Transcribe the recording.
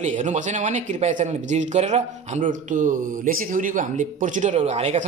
हेर्नु भएको छैन भने कृपया च्यानल भिजिट गरेर हाम्रो त्यो लेसी थ्योरीको हामीले प्रोसिडरहरू हालेका छौँ।